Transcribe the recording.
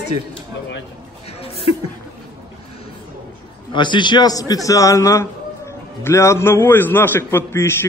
Давайте. А сейчас специально для одного из наших подписчиков.